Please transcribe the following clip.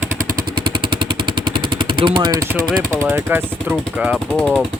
Думаю, що випала якась трубка або